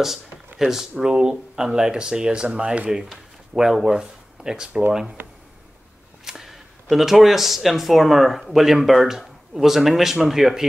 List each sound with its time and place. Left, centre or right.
0.6 s speech: centre
6.2 s speech: centre